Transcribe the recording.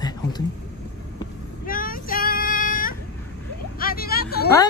え、本当に？りょんちゃん、ありがとう。